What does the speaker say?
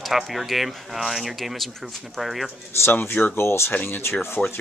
Top of your game, and your game has improved from the prior year. Some of your goals heading into your fourth year.